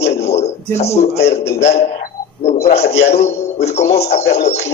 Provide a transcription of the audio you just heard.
ديال المولو. خاصو يبقى يرد البال من الفراخ ديالو و il commence à faire le.